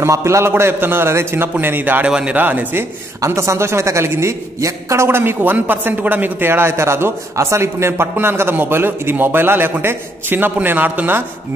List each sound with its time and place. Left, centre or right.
0.0 s a woman's voice: right
2.0 s speech: centre
2.3 s a woman's voice: right
3.3 s a woman's voice: right